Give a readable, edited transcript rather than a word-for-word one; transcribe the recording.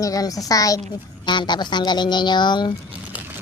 Nyo doon sa side. Yan, tapos tanggalin nyo yung